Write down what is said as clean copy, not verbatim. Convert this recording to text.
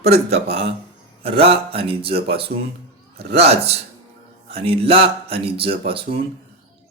परत एकदा पहा, रा आणि ज पासून राज आणि ला आणि ज पासून.